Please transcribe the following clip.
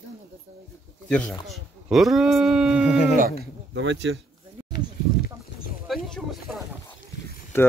Держи. Ура! Так, давайте. Да ничего, мы справимся.